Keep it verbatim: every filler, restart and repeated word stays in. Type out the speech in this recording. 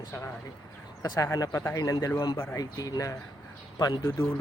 Sakali. Tapos hahanap pa tayo ng dalawang variety na pandudulo.